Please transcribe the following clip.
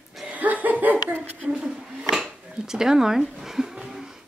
What you doing, Lauren?